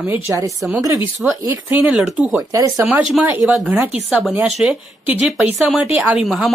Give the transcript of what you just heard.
જ્યારે સમગ્ર વિશ્વ એક થઈને લડતું હોય ત્યારે સમાજમાં એવા ઘણા કિસ્સા બન્યા છે કે જે પૈસા માટે આવી મહામારી.